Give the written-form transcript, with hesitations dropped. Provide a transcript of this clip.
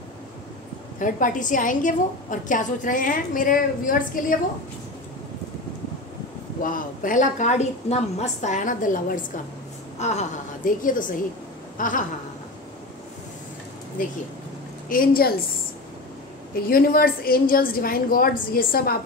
Third party से आएंगे वो और क्या सोच रहे हैं मेरे व्यूअर्स के लिए वो। वाह, पहला कार्ड ही इतना मस्त आया ना the lovers का। आहा हा हा, देखिए तो सही। आहा हा हा, देखिए angels, universe, angels, divine gods, ये सब आप।